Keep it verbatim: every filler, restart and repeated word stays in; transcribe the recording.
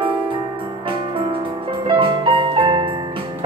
(no speech)